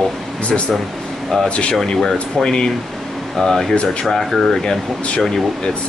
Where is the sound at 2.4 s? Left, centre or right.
Centre.